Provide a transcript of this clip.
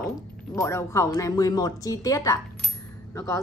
Bộ đầu khẩu này 11 chi tiết ạ. Nó có.